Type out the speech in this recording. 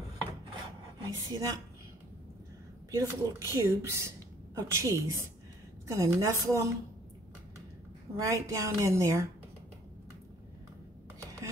You see that? Beautiful little cubes of cheese. It's gonna nestle them right down in there.